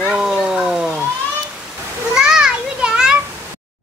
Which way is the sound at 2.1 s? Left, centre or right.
Centre.